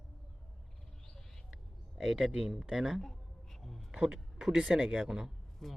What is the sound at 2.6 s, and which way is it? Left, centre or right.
Speech, centre.